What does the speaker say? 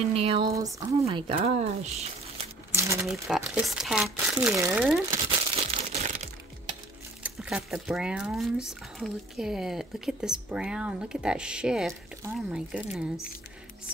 Nails. Oh my gosh. And then we've got this pack here. We've got the browns. Oh, look at this brown. Look at that shift. Oh my goodness.